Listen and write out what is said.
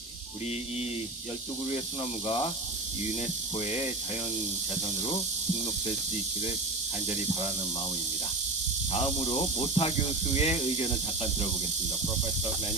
우리 이 12그루의 소나무가 유네스코의 자연재산으로 등록될 수 있기를 간절히 바라는 마음입니다. 다음으로 모타 교수의 의견을 잠깐 들어보겠습니다. Professor.